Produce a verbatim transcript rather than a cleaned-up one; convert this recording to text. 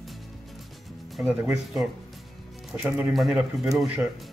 Guardate, questo facendolo in maniera più veloce.